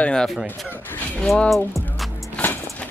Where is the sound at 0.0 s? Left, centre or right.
Centre.